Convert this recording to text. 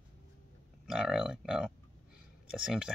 Not really, no. That seems to